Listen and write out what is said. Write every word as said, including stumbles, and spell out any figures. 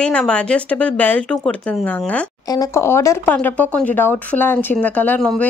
நம்ம அட்ஜஸ்டபிள் பெல்ட்டும் கொடுத்துருந்தாங்க. எனக்கு ஆர்டர் பண்ணுறப்போ கொஞ்சம் டவுட்ஃபுல்லாக இருந்துச்சு, இந்த கலர் ரொம்பவே.